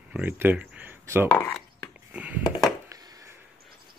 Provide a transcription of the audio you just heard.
Right there. So.